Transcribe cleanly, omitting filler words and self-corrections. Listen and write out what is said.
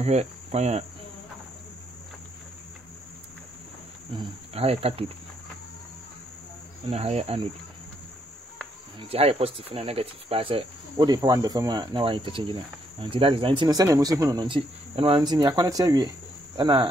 Hwɛ kwan a aha yɛ cathode ɛna aha yɛ anode. Nti ha yɛ positive na negative paa sɛ wode power no bɛfa mu a na wayɛ interchange no. Nti that is that. Nti no sɛnea mo si hu no, nti ɛno ara nti nea connect awie ɛna.